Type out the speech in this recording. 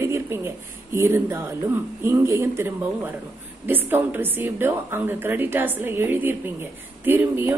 எழுதியிருப்பீங்க. இருந்தாலும் இங்கேயும் திரும்பவும் வரணும். டிஸ்கவுண்ட் ரிசீவ்டும் அங்க கிரெடிட்டார்ஸ்ல எழுதியிருப்பீங்க, திரும்பியும்.